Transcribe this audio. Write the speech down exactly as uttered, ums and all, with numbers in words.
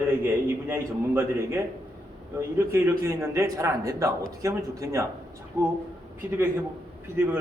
이 분야의 전문가들에게 어, 이렇게 이렇게 했는데 잘 안 된다. 어떻게 하면 좋겠냐. 자꾸 피드백 해보, 피드백을.